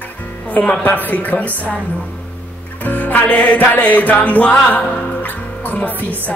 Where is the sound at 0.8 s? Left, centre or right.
Left.